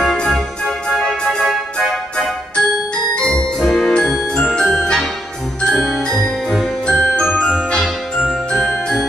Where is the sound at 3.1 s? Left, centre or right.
Centre.